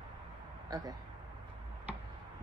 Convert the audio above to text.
Okay.